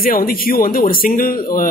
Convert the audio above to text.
வந்து ஹியூ வந்து ஒரு சிங்கிள்.